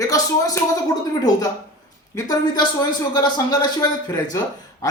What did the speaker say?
एका स्वयंसेवकाचा फोटो तुम्ही ठेवता, इतर मी त्या स्वयंसेवकाला संघाला शिवाय देत फिरायचं.